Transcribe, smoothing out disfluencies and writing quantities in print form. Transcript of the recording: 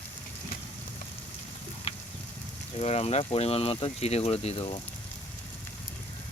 এবার আমরা পরিমাণ মতো জিরে গুঁড়ো দিয়ে দেবো।